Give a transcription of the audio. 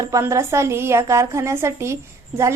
15 साली या कारखान्यासाठी झाले.